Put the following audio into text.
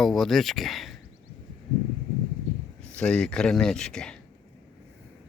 Водички з цієї кринички.